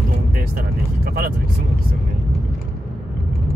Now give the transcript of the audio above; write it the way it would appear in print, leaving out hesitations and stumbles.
運転したらね、引っかからずに済むんですよね。